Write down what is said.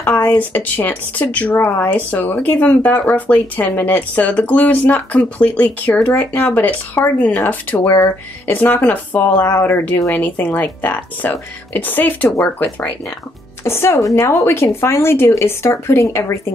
Eyes a chance to dry, so I gave them about roughly 10 minutes. So the glue is not completely cured right now, but it's hard enough to where it's not going to fall out or do anything like that. So it's safe to work with right now. So now what we can finally do is start putting everything